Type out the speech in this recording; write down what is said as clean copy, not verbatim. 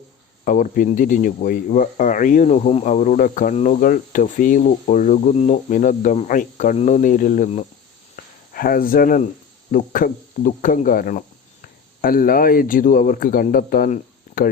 അവർ പിന്തിരിഞ്ഞു പോയി. വ അഅ്യുനുഹും അവരുടെ കണ്ണുകൾ, തഫീലു ഒഴുകുന്നു, മിനദ്ദംഇ കണ്ണുനീരിൽ നിന്ന്, ഹസനൻ ദുഃഖം കാരണം, അല്ലാ യജിദു അവർക്ക് കണ്ടെത്താൻ.